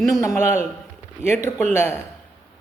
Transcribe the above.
இன்னும் நம்மளால் ஏற்றுக்கொள்ள.